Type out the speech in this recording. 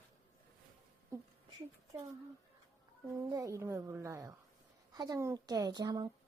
진짜 근데 이름을 몰라요. 화장제 이제 한번.